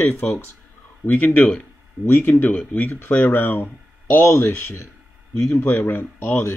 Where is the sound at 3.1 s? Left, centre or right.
Left.